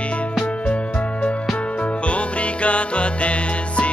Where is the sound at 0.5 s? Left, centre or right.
Left.